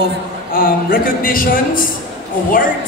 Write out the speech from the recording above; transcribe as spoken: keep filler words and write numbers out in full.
Um, recognitions, awards.